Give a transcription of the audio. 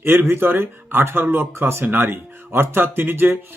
এর ভিতরে 18 লক্ষ আছে নারী। অর্থাৎ তিনি যে